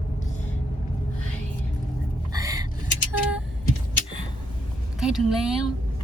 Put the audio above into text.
ใกล้ถึงแล้ว